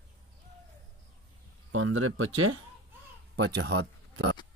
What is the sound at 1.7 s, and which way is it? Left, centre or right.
Speech, right.